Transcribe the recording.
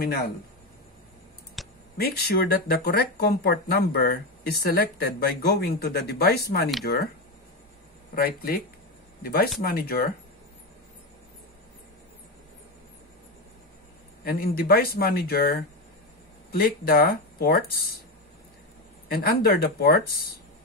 Make sure that the correct COM port number is selected by going to the Device Manager, right-click, Device Manager, and in Device Manager, click the ports, and under the ports,